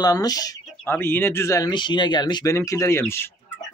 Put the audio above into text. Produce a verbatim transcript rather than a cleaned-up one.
Abi yine düzelmiş, yine gelmiş. Benimkileri yemiş.